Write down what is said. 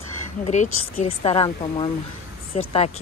Греческий ресторан, по-моему, Сиртаки.